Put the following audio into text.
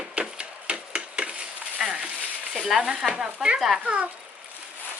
เสร็จแล้วนะคะเราก็จะ